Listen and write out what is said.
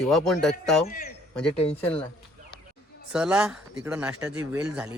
तेव्हा पण टाकताव, म्हणजे टेन्शन नाही. चला, तिकडं नाश्त्याची वेळ झाली.